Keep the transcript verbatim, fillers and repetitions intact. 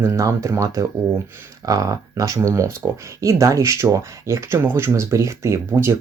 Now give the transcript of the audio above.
Нам тримати у а, нашому мозку. І далі що? Якщо ми хочемо зберігти будь-яку